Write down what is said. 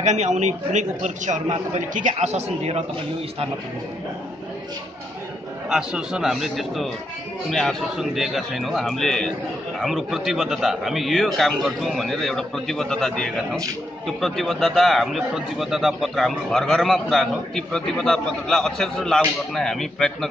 आगामी आउने कुनै उपलक्ष्यहरूमा तपाईँले के के आश्वासन दिएर तपाईँ यो स्थानमा पुग्नुभयो? आश्वासन हामीले त्यस्तो कुनै आश्वासन दिएका छैनौँ। हामीले हाम्रो प्रतिबद्धता, हामी यो काम गर्छौँ भनेर एउटा प्रतिबद्धता दिएका छौँ। त्यो प्रतिबद्धता हामीले प्रतिबद्धता पत्र हाम्रो घर घरमा पुऱ्याएका छौँ। ती प्रतिबद्धता पत्रलाई अक्षरशः लागू गर्न हामी प्रयत्न।